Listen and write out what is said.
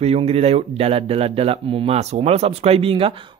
Tweyongererayo ddala ddala ddala mu maaso. Omala osubscribinga,